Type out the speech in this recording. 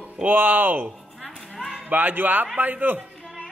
Wow. Baju apa itu?